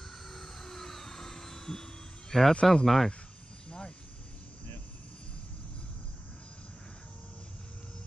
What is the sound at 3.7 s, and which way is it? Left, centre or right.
Vehicle, left.